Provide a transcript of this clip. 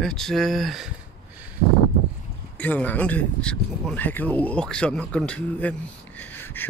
Let's go around. It's one heck of a walk, so I'm not going to show.